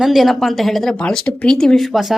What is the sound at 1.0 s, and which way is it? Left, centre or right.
Speech, left.